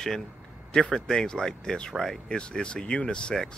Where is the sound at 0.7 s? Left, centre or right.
Centre.